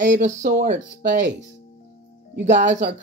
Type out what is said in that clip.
Eight of Swords space. You guys are